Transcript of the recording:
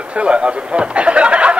Attila, Adam Hunt.